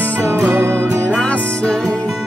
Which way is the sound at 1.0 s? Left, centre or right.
Centre.